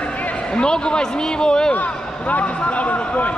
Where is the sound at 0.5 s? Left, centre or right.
Left.